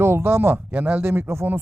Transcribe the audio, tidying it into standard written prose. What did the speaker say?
Oldu ama genelde mikrofonu.